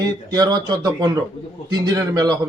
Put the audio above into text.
13, 14, 15 3 দিনের মেলা হবে।